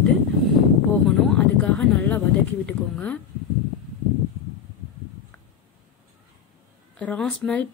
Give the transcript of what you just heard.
போகணும். அதுக்காக நல்லா வதக்கி விட்டுக்கோங்க. Raw smell.